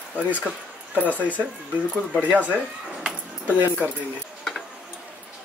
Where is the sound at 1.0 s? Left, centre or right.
Left.